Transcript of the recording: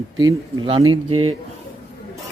তিন রানীর যে।